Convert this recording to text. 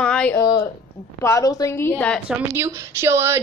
My bottle thingy that summoned you. So,